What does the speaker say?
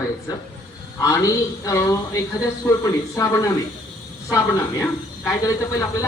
व्हायचं आणि एखाद्या सोपने, साबणाने, काय करायचं पहिलं आपल्याला?